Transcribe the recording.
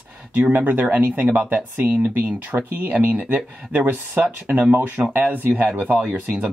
Do you remember there anything about that scene being tricky? I mean, there was such an emotional, as you had with all your scenes.